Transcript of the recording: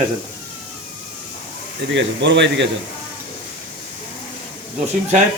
আসেন, এদিকে আসেন, বড় ভাই এদিকে আসেন। জসিম সাহেব।